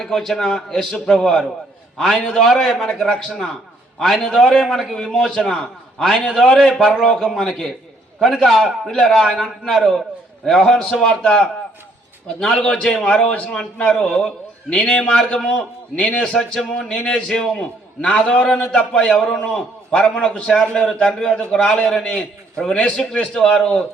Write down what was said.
వచ్చిన యేసు ప్రభు వారు. ఆయన ద్వారా మనకి రక్షణ, ఆయన ద్వారా మనకి విమోచన, ఆయన ద్వారా పరలోకం మనకి. కనుక పిల్లరా, ఆయన అంటున్నారు, యోహాను సువార్త 14వ అధ్యాయం 6వ వచనం అంటున్నారు, నేనే మార్గము, నేనే సత్యము, నేనే జీవము, నా ద్వారాను తప్ప ఎవరును పరమునకు చేరలేరు, తండ్రి వద్దకు రాలేరని ప్రభు యేసుక్రీస్తు వారు.